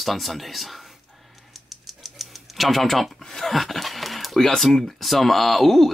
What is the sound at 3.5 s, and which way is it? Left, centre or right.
Speech, centre.